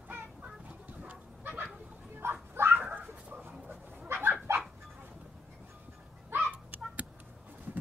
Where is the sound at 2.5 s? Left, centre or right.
Right.